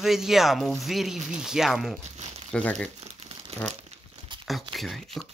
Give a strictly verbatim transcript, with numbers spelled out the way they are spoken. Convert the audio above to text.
Vediamo, verifichiamo. Aspetta che... Ah, ok.